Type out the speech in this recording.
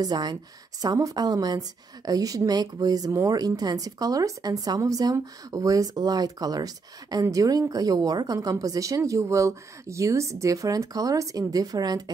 Design. Some of elements you should make with more intensive colors and some of them with light colors. And during your work on composition, you will use different colors in different